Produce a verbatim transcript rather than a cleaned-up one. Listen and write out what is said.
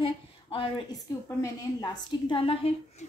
है और इसके ऊपर मैंने इलास्टिक डाला है।